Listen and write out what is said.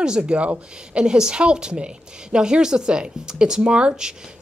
Ago and has helped me. Now here's the thing. It's March.